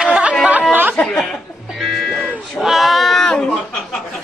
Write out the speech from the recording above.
あー。